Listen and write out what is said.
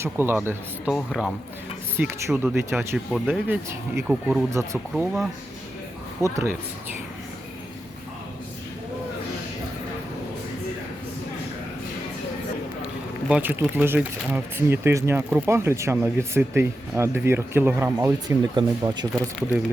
Шоколади 100 грам. Сік чудо дитячий по 9 і кукурудза цукрова по 30. Бачу, тут лежить в ціні тижня крупа гречана від «Ситий двір» кілограм, але цінника не бачу. Зараз подивлюсь.